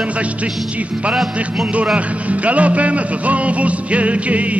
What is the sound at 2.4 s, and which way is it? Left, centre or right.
Music, right.